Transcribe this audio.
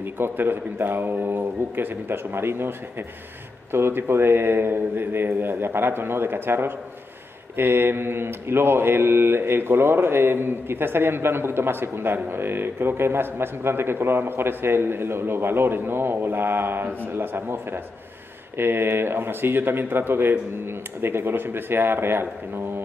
Helicópteros, he pintado buques, he pintado submarinos, todo tipo de aparatos, ¿no? De cacharros. Y luego el color quizás estaría en plan un poquito más secundario. Creo que más importante que el color a lo mejor es los valores, ¿no? O las atmósferas. Aún así yo también trato de que el color siempre sea real, que no.